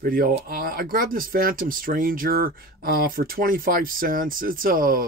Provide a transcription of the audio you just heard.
Video. I grabbed this Phantom Stranger for 25 cents. It's a